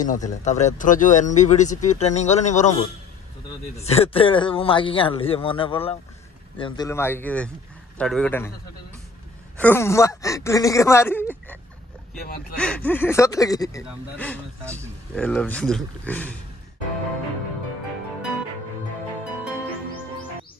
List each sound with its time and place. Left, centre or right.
0.0 s a man's voice: left; by 8.5 s centre
9.6 s a man's voice: centre
12.5 s a man's voice: centre
14.6 s speech: centre
15.1 s speech: centre